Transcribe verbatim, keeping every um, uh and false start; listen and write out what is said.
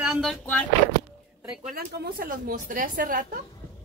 Dando el cuarto. ¿Recuerdan cómo se los mostré hace rato?